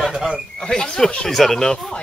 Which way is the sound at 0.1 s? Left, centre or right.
Right.